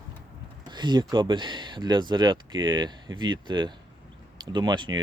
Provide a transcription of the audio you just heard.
Є кабель для зарядки від домашньої.